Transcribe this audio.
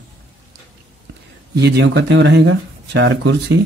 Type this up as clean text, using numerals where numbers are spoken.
ये ज्यों का त्यों रहेगा, 4 कुर्सी।